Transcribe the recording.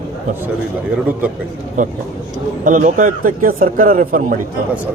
ಸರಿ ಇಲ್ಲ, ಎರಡೂ ತಪ್ಪೆ. ಓಕೆ, ಅಲ್ಲ, ಲೋಕಾಯುಕ್ತಕ್ಕೆ ಸರ್ಕಾರ ರೆಫರ್ ಮಾಡಿತ್ತು.